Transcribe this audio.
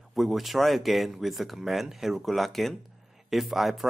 We will try again with the command Heroku login. If I